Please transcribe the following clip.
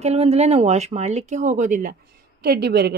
ಕೆಲವೊಂದೆಲ್ಲ ನಾವು ವಾಶ್ ಮಾಡಲಿಕ್ಕೆ ಹೋಗೋದಿಲ್ಲ ಟೆಡ್ಡಿ ಬೇರ್ಗಳು.